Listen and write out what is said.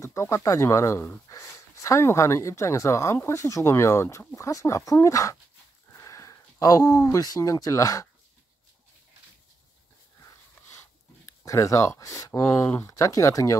똑같다지만은 사육하는 입장에서 암컷이 죽으면 좀 가슴이 아픕니다. 아우, 신경질 나. 그래서 자키 같은 경우.